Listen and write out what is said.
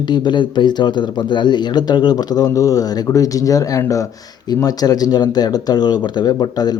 ಶುಂಠಿ ಬೆಲೆ ಪ್ರೈಸ್ ತಗೊಳ್ತಿದ್ರಪ್ಪ ಅಂದರೆ ಅಲ್ಲಿ ಎರಡು ತಳಿಗಳು ಬರ್ತದೆ. ಒಂದು ರೆಗುಡಿ ginger and Himachal ginger ಅಂತ ಎರಡು ತಳಿಗಳು ಬರ್ತವೆ. ಬಟ್ ಅದ್ರಲ್ಲಿ.